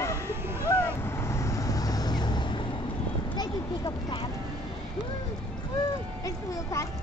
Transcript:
They can pick up a crab. It's the real crab.